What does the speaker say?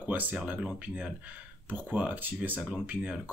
Quoi sert la glande pinéale? Pourquoi activer sa glande pinéale?